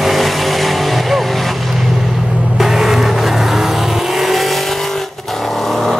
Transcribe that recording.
(no speech)